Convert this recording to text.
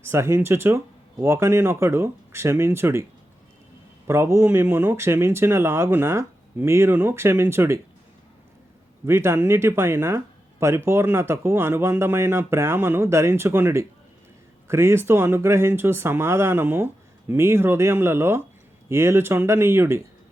సహించుచు ఒకనినొకడు క్షమించుడి. ప్రభువు మిమ్మును క్షమించిన లాగున మీరును క్షమించుడి. వీటన్నిటిపైన పరిపూర్ణతకు అనుబంధమైన ప్రేమను ధరించుకొనుడి. క్రీస్తు అనుగ్రహించు సమాధానము మీ హృదయములలో ఏలుచుండనీయుడి.